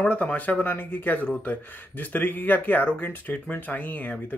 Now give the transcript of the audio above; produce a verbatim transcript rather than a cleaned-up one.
बड़ा तमाशा बनाने की क्या ज़रूरत है? जिस तरीके की आपकी एरोगेंट स्टेटमेंट्स आई हैं अभी तक।